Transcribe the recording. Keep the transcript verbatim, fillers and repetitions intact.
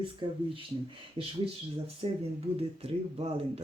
Блискавичним. І швидше за все він буде тривалим.